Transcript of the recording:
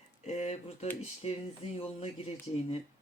Burada işlerinizin yoluna gireceğini,